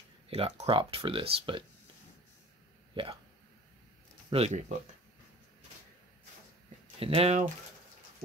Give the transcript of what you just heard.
It got cropped for this, but yeah, really great book. And now